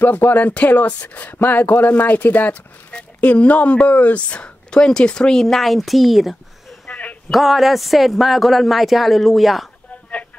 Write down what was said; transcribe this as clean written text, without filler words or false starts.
Of God, and tell us, my God Almighty, that in Numbers 23:19, God has said, my God Almighty, hallelujah.